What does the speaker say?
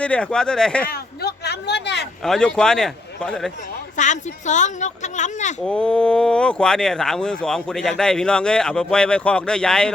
เนี่ยขวาตัวไหน ยกลำรถเนี่ย เอายกขวาเนี่ยขวาตัวไหน 32ยกทั้งลำเนี่ย โอ้ขวาเนี่ย32,000ผู้ใดอยากได้พี่น้องเอ้ยเอาไปปล่อยไว้คอกเด้อยาย